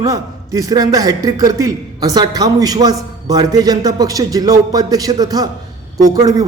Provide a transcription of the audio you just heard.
पुन्हा तिसऱ्यांदा हॅट्रिक करतील असा ठाम विश्वास भारतीय जनता पक्ष जिल्हा उपाध्यक्ष तथा कोकण.